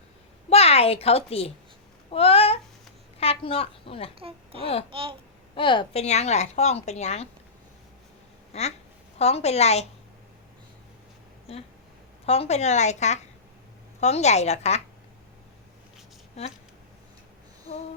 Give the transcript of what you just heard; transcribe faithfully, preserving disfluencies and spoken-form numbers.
บ่ายเขาติ โอ้ย คักเนาะนั่นน่ะเออ เออ เป็นหยังล่ะ ท้องเป็นหยัง ฮะ ท้องเป็นไร ฮะ ท้องเป็นอะไรคะ ท้องใหญ่เหรอคะ ฮะ โอ้